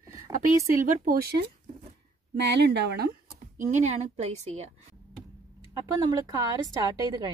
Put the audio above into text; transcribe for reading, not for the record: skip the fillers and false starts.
അപ്പോൾ ഈ silver portion മേലെ ഉണ്ടാവണം. ഇങ്ങനെയാണ് പ്ലേസ് ചെയ്യുക. അപ്പോൾ നമ്മൾ കാറ് സ്റ്റാർട്ട് ചെയ്ത് കഴിഞ്ഞാൽ.